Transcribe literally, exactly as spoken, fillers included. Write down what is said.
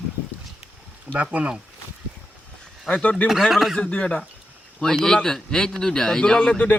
দেখো নাও। এই তোর ডিম খাই ফেলাইছিস দুইটা। কই, এই তো এই তো দুইটা, এই দুলালের দুইটা।